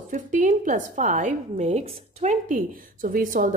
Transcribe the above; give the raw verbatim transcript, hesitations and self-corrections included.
fifteen plus five makes twenty. So we solve the